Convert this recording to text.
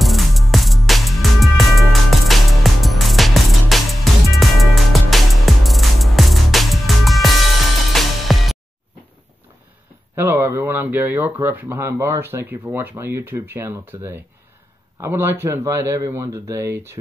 Hello everyone, I'm Gary York, Corruption Behind Bars. Thank you for watching my YouTube channel today. I would like to invite everyone today to